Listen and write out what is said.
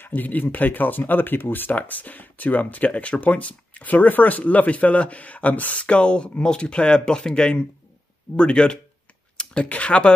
And you can even play cards on other people's stacks to get extra points. Floriferous, lovely filler. Skull, multiplayer bluffing game, really good. A Cabo.